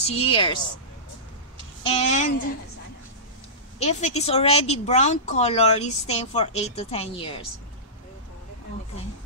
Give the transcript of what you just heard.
Years. And if it is already brown color, it's staying for 8 to 10 years. Okay.